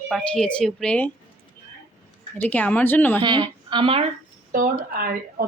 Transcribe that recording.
পাঠিয়েছে উপরে। এটা কি আমার জন্য মাহি? হ্যাঁ, আমার, তোর আর।